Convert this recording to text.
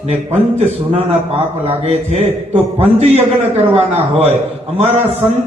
ને પંચ સોનાના પાપ લાગે છે તો પંચયજ્ઞ કરવાના હોય. અમારા સંત.